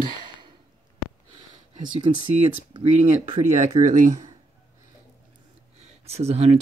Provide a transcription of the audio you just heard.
As you can see, it's reading it pretty accurately. It says 100.